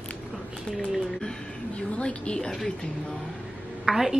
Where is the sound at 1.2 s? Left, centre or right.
Centre.